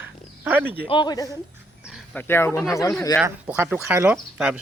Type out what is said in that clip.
হয় নেকি? অঁ, কৈ দিয়াচোন। তাকে আৰু বন্ধুসকল, এয়া প্ৰসাদটো খাই লওঁ, তাৰপিছত।